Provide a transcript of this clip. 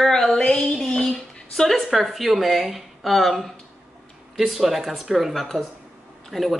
Lady. So this perfume, this one I can spray all over because I know what.